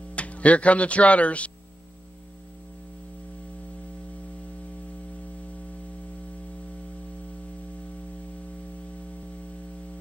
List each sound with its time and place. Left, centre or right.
0.1 s speech: left